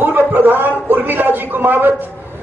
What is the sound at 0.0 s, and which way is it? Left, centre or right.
A man's voice, right.